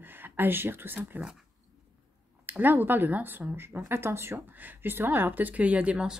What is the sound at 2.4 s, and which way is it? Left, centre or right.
Speech, right.